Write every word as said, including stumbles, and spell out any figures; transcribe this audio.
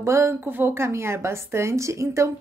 Banco, vou caminhar bastante, então.